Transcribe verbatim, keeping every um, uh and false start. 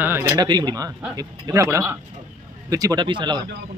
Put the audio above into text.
இது ரெண்டா பிரிக்க முடியுமா? எப்படா போடா? பிரிச்சு போட்டால் பீஸ் நல்லா வரும்.